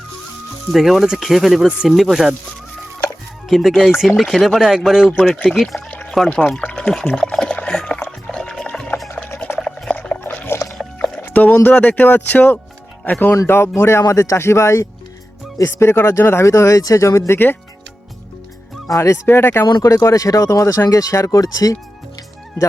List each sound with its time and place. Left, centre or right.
0.7 s speech: centre
3.5 s speech: centre
6.5 s speech: centre
6.7 s speech: centre
7.2 s pour: centre
8.3 s music: centre
9.6 s liquid: centre
10.2 s a sound: left
10.8 s music: centre
11.2 s speech: left
13.3 s speech: left
18.9 s speech: left
19.8 s speech: left